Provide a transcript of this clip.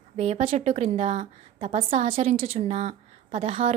వేప చెట్టు క్రింద తపస్సు ఆచరించుచున్న 16.